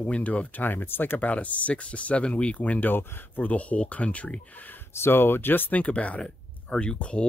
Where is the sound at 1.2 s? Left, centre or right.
Left.